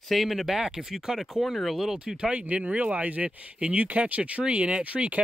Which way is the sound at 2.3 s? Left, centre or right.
Right.